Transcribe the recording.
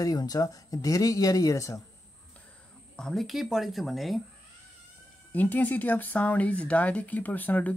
हुन्छ, धेरै एरिया छ। हामीले के पढेको थियौँ भने intensity of sound is directly proportional to।